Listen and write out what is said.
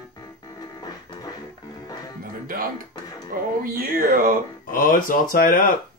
Another dunk. Oh, yeah. Oh, it's all tied up.